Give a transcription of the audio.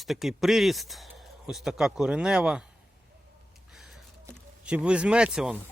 Ось такий приріст, ось така коренева. Чи візьметься он?